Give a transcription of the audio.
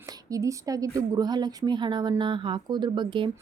ಇದಿಷ್ಟಾಗಿದ್ದು ಗೃಹಲಕ್ಷ್ಮಿ ಹಣವನ್ನು ಹಾಕೋದ್ರ ಬಗ್ಗೆ.